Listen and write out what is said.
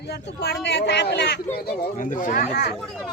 எடுத்து போடுங்க சாக்குல. வந்துருச்சு வந்துருச்சு.